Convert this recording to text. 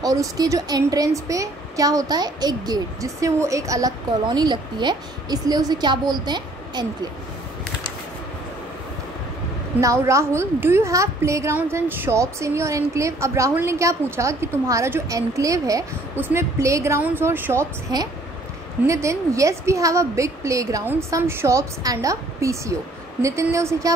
और उसके जो एंट्रेंस पे क्या होता है, एक गेट, जिससे वो एक अलग कॉलोनी लगती है, इसलिए उसे क्या बोलते हैं, enclave. Now Rahul, do you have playgrounds and shops in your enclave? अब राहुल ने क्या पूछा कि तुम्हारा जो एनक्लेव है उसमें प्लेग्राउंड्स और शॉप्स हैं। Nitin, yes we have a big playground, some shops and a PCO। Nitin ने उसे क्या